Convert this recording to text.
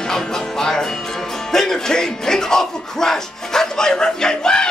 Out the fire. Then there came an awful crash. Had to buy a rib cage.